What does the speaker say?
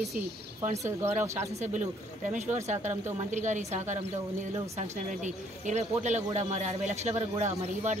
Funds గౌరవ శాసనసభ్యులు రమేష్ గారి సహకారంతో, మంత్రి గారి సహకారంతో నిధులు శాంక్షన్ అయినటువంటి 20 కోట్లలో కూడా మరి 60 లక్షల వరకు కూడా మరి ఈ వార్డు.